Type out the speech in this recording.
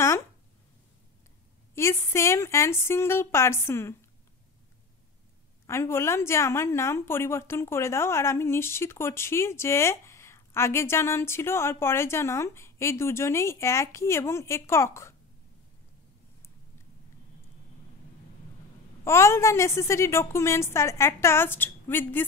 Is same and single person. আমি বললাম যে আমার নাম পরিবর্তন করে দাও, আর আমি নিশ্চিত করছি যে আগে যা নাম ছিল আর পরে যা নাম, এই দুজনেই একই এবং একক। All the necessary documents are attached with this.